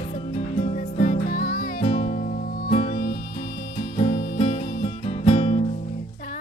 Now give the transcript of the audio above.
សិនថាស្នេហ៍តែមួយ។